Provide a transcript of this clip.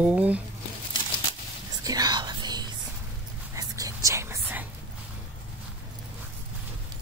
Let's get all of these. Let's get Jameson.